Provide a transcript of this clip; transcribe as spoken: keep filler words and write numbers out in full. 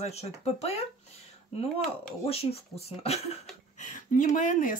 Что это ПП, но очень вкусно. Не майонез.